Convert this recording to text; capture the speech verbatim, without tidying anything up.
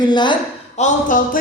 Günler alt alta.